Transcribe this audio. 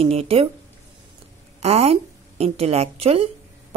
Imaginative and intellectual.